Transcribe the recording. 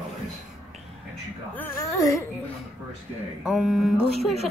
Uşaq.